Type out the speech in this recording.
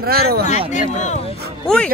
Raro, va. Uy.